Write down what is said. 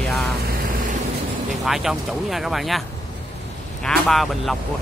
Điện thoại cho ông chủ nha các bạn nha. Ngã ba Bình Lộc.